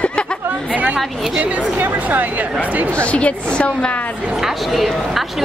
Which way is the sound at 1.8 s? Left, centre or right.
Right.